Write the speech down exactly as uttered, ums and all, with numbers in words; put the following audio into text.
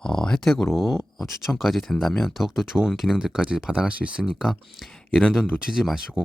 어, 혜택으로 추천까지 된다면 더욱더 좋은 기능들까지 받아갈 수 있으니까 이런 점 놓치지 마시고.